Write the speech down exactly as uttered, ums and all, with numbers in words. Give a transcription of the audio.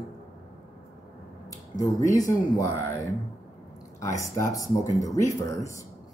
The reason why I stopped smoking the reefers.